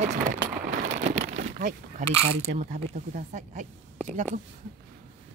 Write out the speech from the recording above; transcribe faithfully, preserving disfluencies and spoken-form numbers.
はい、カリカリでも食べてください。はい、ちびたくん。